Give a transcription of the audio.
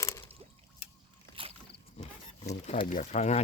ค่าเบียกค่างาน